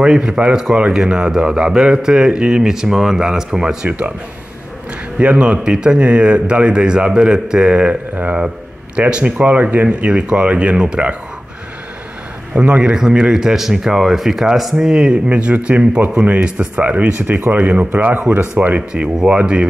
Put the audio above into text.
Koji preparat kolagena da odaberete i mi ćemo vam danas pomoći u tome. Jedno od pitanja je da li da izaberete tečni kolagen ili kolagen u prahu. Mnogi reklamiraju tečni kao efikasniji, međutim potpuno je ista stvar. Vi ćete i kolagen u prahu rastvoriti u vodi.